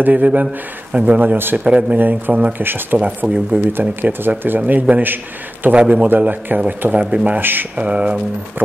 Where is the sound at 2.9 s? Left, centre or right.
Right.